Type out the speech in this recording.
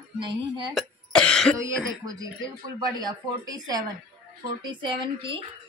नहीं है। तो ये देखो जी, बिल्कुल बढ़िया, 47 की।